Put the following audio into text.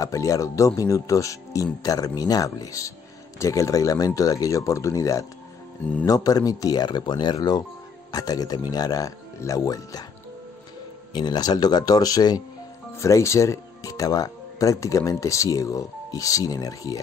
A pelear 2 minutos interminables, ya que el reglamento de aquella oportunidad no permitía reponerlo hasta que terminara la vuelta. En el asalto 14, Frazier estaba prácticamente ciego y sin energía.